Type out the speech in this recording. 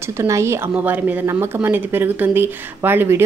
నచ్చుతున్నాయి. అమ్మవారి మీద నమ్మకం అనేది పెరుగుతుంది. వాళ్ళు వీడియో.